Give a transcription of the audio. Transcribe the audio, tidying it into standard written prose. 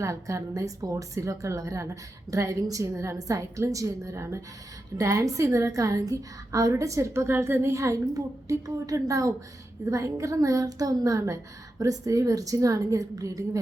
ആൾക്കാർ നന്നായി സ്പോർട്സിലൊക്കെ ഉള്ളവരാണ്, ഡ്രൈവിങ് ചെയ്യുന്നവരാണ്, സൈക്ലിംഗ് ചെയ്യുന്നവരാണ്, ഡാൻസ് ചെയ്യുന്നവരൊക്കെ ആണെങ്കിൽ അവരുടെ ചെറുപ്പകാലത്ത് തന്നെ ഈ ഹൈമൻ പൊട്ടിപ്പോയിട്ടുണ്ടാവും. ഇത് ഭയങ്കര നേർത്ത ഒന്നാണ്. ഒരു സ്ത്രീ വെർജിൻ ആണെങ്കിൽ അവർക്ക് ബ്ലീഡിങ്.